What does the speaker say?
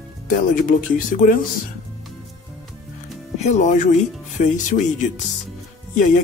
Tela de bloqueio e segurança, relógio e Face Widgets. E aí